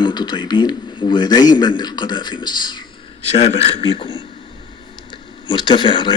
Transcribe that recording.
وأنتم طيبين، ودايما القضاء في مصر شامخ بيكم، مرتفع.